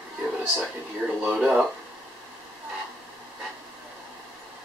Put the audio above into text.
Give it a second here to load up.